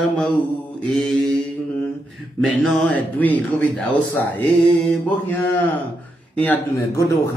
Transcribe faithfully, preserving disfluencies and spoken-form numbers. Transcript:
Mau e meno Edwin Covid Osa e bohia iya dume godo.